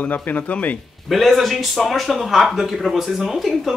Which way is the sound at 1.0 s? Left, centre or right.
Centre.